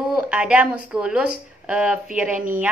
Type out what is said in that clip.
Ada musculus virenia.